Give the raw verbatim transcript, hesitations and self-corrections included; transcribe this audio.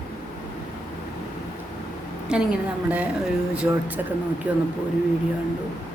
ഞാനിങ്ങനെ നമ്മുടെ ഒരു ഷോർട്സൊക്കെ നോക്കി വന്നപ്പോൾ ഒരു വീഡിയോ കണ്ടു.